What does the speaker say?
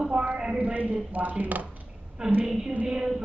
Far, everybody that's watching, I've made two videos.